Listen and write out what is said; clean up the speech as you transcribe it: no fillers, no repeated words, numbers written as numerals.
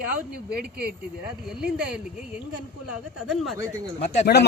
ಯಾವ್ದು ನೀವು ಬೇಡಿಕೆ ಇಟ್ಟಿದ್ದೀರಾ, ಅದು ಎಲ್ಲಿಂದ ಎಲ್ಲಿಗೆ ಹೆಂಗ್ ಅನುಕೂಲ ಆಗುತ್ತೆ ಅದನ್ನ ಮಾತಾಡಿ. ಮತ್ತೆ. ಮೇಡಮ್.